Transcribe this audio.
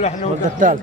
ولد الثالث.